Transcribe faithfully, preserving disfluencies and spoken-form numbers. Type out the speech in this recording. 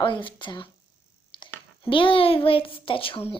Олівця. Білий олівець та чорний.